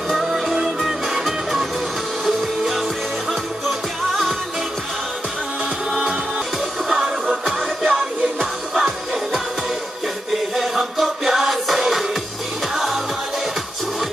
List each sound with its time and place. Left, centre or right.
0.1 s music: centre
5.9 s music: centre